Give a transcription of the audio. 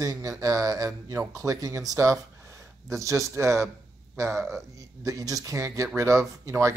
And you know, clicking and stuff that's just that you just can't get rid of. You know, I